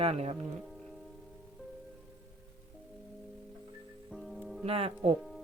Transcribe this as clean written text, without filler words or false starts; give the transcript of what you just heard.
ด้านเลยครับนี่ หน้าอก